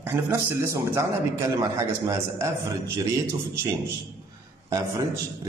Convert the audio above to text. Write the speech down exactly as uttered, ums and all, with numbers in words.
إحنا في نفس ال lesson بتاعنا بيتكلم عن حاجة اسمها the average rate of change. Average.